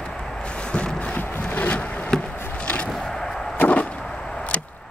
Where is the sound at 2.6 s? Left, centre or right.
Left.